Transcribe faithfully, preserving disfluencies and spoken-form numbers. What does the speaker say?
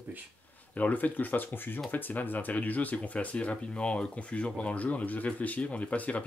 Alors le fait que je fasse confusion, en fait, c'est l'un des intérêts du jeu, c'est qu'on fait assez rapidement euh, confusion pendant le jeu, on est obligé de réfléchir, on n'est pas si rapide.